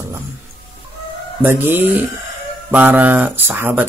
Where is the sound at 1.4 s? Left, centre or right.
Right.